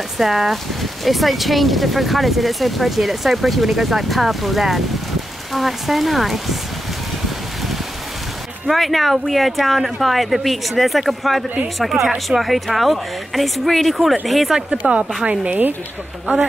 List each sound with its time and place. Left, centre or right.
0.2 s speech: centre
8.6 s speech: centre
14.7 s speech: right